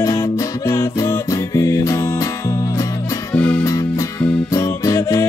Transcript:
A tus brazos, mi vida. No me